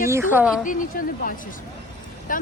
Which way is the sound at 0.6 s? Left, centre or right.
Left.